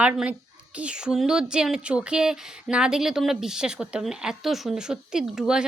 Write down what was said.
মানে কি সুন্দর যে, মানে চোখে না দেখলে তোমরা বিশ্বাস করতে পারবে না, এত সুন্দর সত্যি। ডুয়ার্স।